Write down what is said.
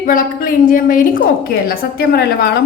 വിളക്ക് ക്ലീൻ ചെയ്യുമ്പോൾ എനിക്ക് ഓക്കെ അല്ല, സത്യം പറയല്ലോ. വളം.